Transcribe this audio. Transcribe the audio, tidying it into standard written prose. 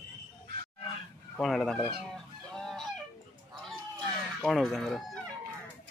କ'ଣ ହେଲା ତାଙ୍କର? କ'ଣ ହଉଛି ତାଙ୍କର?